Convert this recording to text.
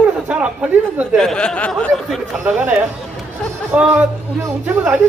그래서 잘 안 팔리는 건데 어제부터 이거 잘 나가네. 우리 우체국 아저씨.